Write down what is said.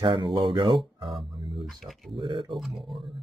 10 logo. Let me move this up a little more.